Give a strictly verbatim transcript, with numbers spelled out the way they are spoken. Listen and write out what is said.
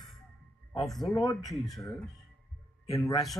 Of the Lord Jesus in resurrection.